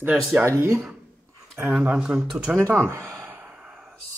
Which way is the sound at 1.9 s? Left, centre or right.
Centre.